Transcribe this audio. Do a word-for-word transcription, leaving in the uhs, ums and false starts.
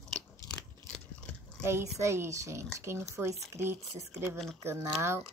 É isso aí, gente. Quem não for inscrito, se inscreva no canal.